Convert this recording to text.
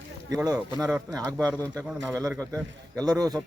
ಇವುಗಳು ಪುನರಾವರ್ತನೆ ಆಗಬಾರ್ದು ಅಂತ ತಗೊಂಡು ನಾವೆಲ್ಲರೂ ಕೇಳ್ತೇವೆ. ಎಲ್ಲರೂ ಸ್ವಲ್ಪ.